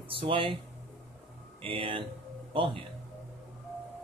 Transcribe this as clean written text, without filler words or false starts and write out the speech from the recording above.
Sway and Bohan.